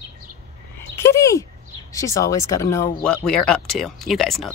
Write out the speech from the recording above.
Kitty! She's always got to know what we are up to. You guys know.